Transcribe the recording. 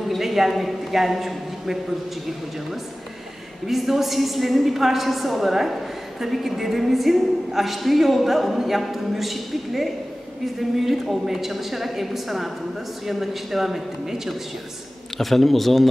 Bugüne gelmiş Hikmet Barutçugil hocamız. Biz de o silsilenin bir parçası olarak tabii ki dedemizin açtığı yolda onun yaptığı mürşitlikle biz de mürit olmaya çalışarak Ebru sanatında suya nakışı devam ettirmeye çalışıyoruz. Efendim o zaman.